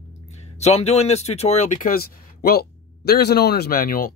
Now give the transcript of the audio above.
So I'm doing this tutorial because, well, there is an owner's manual.